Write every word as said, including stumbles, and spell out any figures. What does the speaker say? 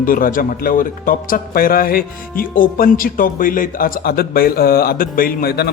राजा म्हटल्यावर एक टॉपचाच पैरा आहे. ही ओपनची टॉप बैल आहेत. आज आदत बैल अ, आदत बैल मैदाना.